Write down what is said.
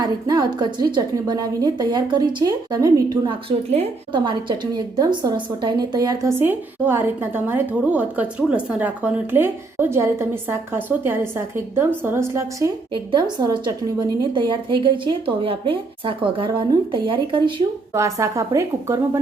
આ રીતના અધકચરી ચટણી બનાવીને તૈયાર કરી છે. તમે મીઠું નાખશો એટલે તમારી ચટણી એકદમ સરસ વટાઈને તૈયાર થશે. તો આ રીતના તમારે થોડું અધકચરું લસણ રાખવાનું, એટલે તો જ્યારે તમે શાક ખાશો ત્યારે શાક એકદમ સરસ લાગશે. એકદમ સરસ ચટણી બનીને તૈયાર થઈ ગઈ છે. તો હવે આપણે શાક વઘારવાની તૈયારી કરીશું. તો આ શાક આપણે કુકરમાં.